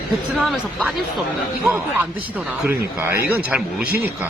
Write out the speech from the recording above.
베트남에서 빠질 수 없는 이거를 꼭 안 드시더라. 그러니까 이건 잘 모르시니까.